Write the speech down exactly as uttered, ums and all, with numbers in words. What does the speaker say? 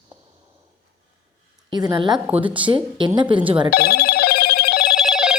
இது நல்லா கொதித்து எண்ணெய் பிரிஞ்சு வரட்டும்.